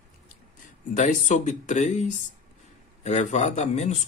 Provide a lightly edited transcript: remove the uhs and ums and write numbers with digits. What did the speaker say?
10 sobre 3 elevado a menos